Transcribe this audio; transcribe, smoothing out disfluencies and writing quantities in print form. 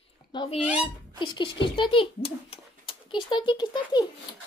Love you. Kiss, kiss, kiss, Daddy. Kiss, Daddy, kiss, Daddy.